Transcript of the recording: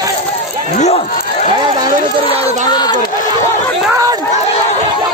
ଭାଇ, ଭାଙ୍ଗନ କରୁ, ଭାଙ୍ଗନ କରୁ।